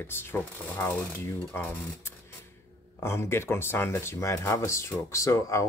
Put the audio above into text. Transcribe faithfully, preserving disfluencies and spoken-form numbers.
Strokes, or how do you um, um, get concerned that you might have a stroke? So I